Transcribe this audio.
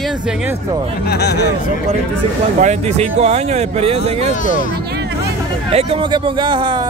Experiencia en esto. Sí, son 45 años. 45 años de experiencia en esto. Es como que pongas a